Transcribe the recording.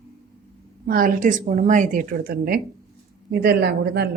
4 teaspoon മൈദ ഇട്ട് കൊടുത്തിട്ടുണ്ട്. ഇതെല്ലാം കൂടി നല്ല